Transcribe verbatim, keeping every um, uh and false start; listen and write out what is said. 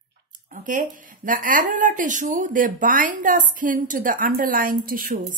Okay, the areolar tissue, they bind our skin to the underlying tissues.